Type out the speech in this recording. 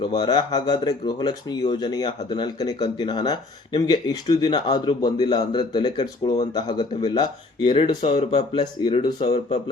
ಶುಕ್ರವಾರ. ಹಾಗಾದ್ರೆ ಗೃಹಲಕ್ಷ್ಮಿ ಯೋಜನೆಯ 14ನೇ ಕಂತಿನ ಹಣ ನಿಮಗೆ ಇಷ್ಟು ದಿನ ಆದ್ರೂ ಬಂದಿಲ್ಲ ಅಂದ್ರೆ ತಲೆ ಕೆಡಿಸ್ಕೊಳ್ಳುವಂತಹ ಅಗತ್ಯವಿಲ್ಲ. 2000 ರೂಪಾಯಿ ಪ್ಲಸ್ 2000 ರೂಪಾಯಿ.